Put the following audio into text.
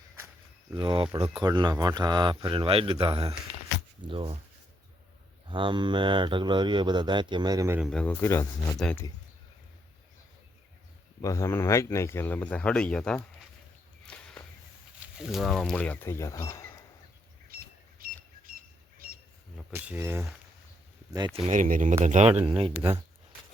જો આપણે ખડના પાઠા ફરીને વાવી દીધા છે. જો આમ મેં ઢગલો રહ્યો, બધા દાંતી મારી મારીને ભેગો કર્યો. દાંતી બસ અમને માઇક નાખી એટલે બધા હળી ગયા હતા. જો આવા મૂળિયા થઈ ગયા હતા. એટલે પછી દાંતી મારી મારી બધા ઢાળ નાખી દીધા.